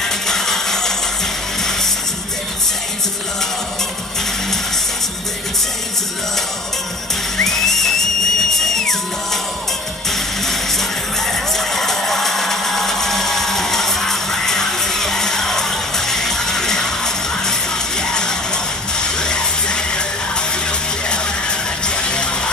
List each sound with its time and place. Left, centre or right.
0.0 s a sound: centre
7.4 s music: centre
10.4 s music: centre
21.8 s music: centre